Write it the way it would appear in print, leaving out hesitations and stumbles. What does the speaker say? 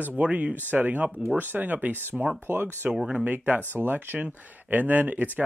What are you setting up? We're setting up a smart plug, so we're going to make that selection, and then it's got